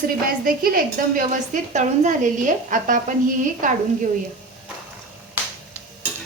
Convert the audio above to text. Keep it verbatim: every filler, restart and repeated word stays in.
दुसरी बॅच देखील एकदम व्यवस्थित तळून झालेली आहे. आता आपण ही काढून घेऊया.